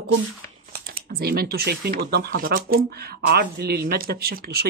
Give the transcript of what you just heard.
زي ما أنتم شايفين قدام حضراتكم عرض للمادة بشكل شيق.